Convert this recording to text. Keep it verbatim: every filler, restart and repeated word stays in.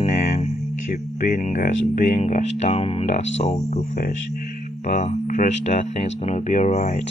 And keep beating us, beating us down. That's all goofish. But trust that thing's gonna be alright.